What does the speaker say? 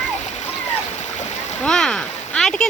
ఆటికి.